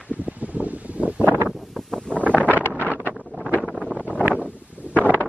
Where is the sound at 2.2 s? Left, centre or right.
Right.